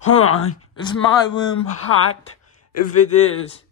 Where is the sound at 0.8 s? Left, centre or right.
Centre.